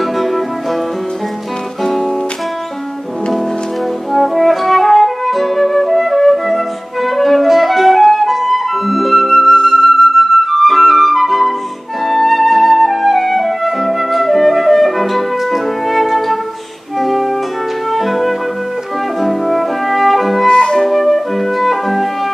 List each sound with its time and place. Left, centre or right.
0.0 s music: centre
1.8 s music: centre
4.1 s flute: centre
9.5 s flute: centre
9.8 s flute: centre
17.0 s music: centre
20.4 s music: centre
20.8 s music: centre